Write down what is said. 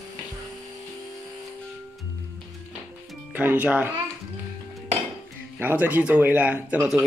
看一下，然后再剃周围呢，再把周围。